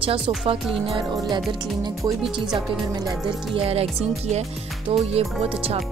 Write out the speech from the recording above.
अच्छा sofa cleaner और leather cleaner, कोई भी चीज़ आपके घर में लेदर की है, रेक्सिन की है, तो ये बहुत अच्छा।